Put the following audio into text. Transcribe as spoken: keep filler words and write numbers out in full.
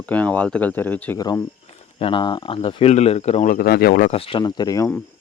எங்கள் வாழ்த்துக்கள் தெரிவிச்சுக்கிறோம். ஏன்னா அந்த ஃபீல்டில் இருக்கிறவங்களுக்கு தான் அது எவ்வளோ கஷ்டம்னு தெரியும்.